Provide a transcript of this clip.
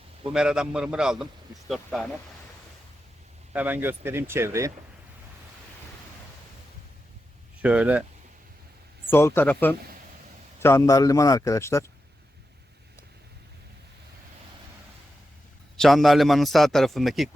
Bu meradan mırmır aldım. 3-4 tane. Hemen göstereyim çevreyi. Şöyle sol tarafın Çandar Liman arkadaşlar. Çandar Liman'ın sağ tarafındaki